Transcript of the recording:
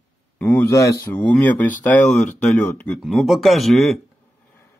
Ну, заяц в уме представил вертолет, говорит, ну покажи.